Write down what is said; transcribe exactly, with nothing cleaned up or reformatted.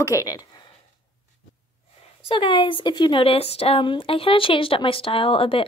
Complicated. So guys, if you noticed, um, I kinda changed up my style a bit.